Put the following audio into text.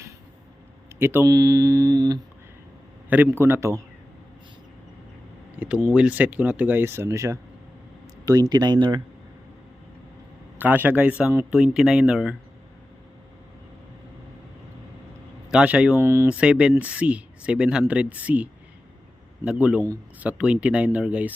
Itong rim ko na to, itong wheel set ko na to guys, ano siya, 29er. Kasya guys ang 29er. Kasya yung 7C, 700C na gulong sa 29er guys.